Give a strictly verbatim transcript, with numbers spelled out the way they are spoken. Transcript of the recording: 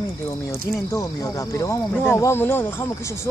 Tengo miedo, tienen todo miedo acá, pero vamos a meternos. No, vamos, no, dejamos que ellos.